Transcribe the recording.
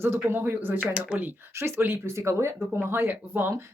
За допомогою, звичайно, олій. 6 олій плюс сік алоє допомагає вам.